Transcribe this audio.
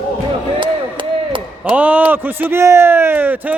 그 수비!